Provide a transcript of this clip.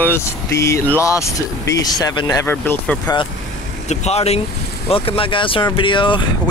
The last B7 ever built for Perth departing. Welcome back guys to our video.